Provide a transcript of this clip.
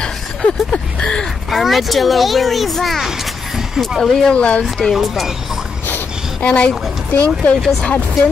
Armadillo Willies. Aaliyah loves Daily Bumps. And I think they just had Finn.